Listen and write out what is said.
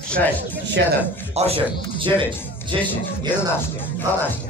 6, 7, 8, 9, 10, 11, 12.